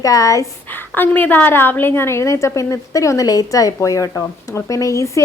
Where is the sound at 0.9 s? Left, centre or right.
Left.